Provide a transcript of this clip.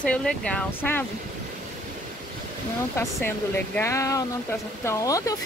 Legal, sabe? Não tá sendo legal, não tá. Então, ontem eu